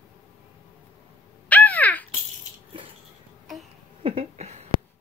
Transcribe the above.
Ah!